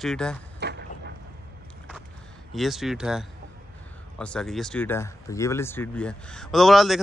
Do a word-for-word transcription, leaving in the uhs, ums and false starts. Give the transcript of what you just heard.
Street है, ये street है और उससे आगे ये स्ट्रीट है, तो ये वाली स्ट्रीट भी है। मतलब ओवरऑल देखा।